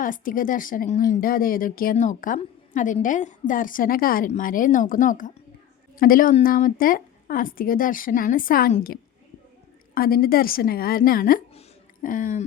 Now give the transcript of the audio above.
ആസ്തിക ദർശനങ്ങളുണ്ട്. അത് ഏതൊക്കെയാണെന്ന് നോക്കാം. അതിന്റെ ദർശനകാരന്മാരെ നമുക്ക് നോക്കാം. അതിലൊന്നാമത്തെ ആസ്തിക ദർശനമാണ് സാംഖ്യം. അതിന്റെ ദർശനകാരനാണ്.